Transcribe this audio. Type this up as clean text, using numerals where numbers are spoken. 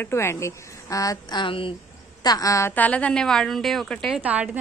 2 అండి. తలదన్నే వాడుంటే ఒకటే, తాడి.